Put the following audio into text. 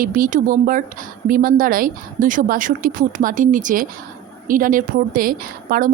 এই B-2 বোম্বার্ট বিমান দ্বারাই 262 ফুট মাটির নিচে ইরানের ফোর্দে।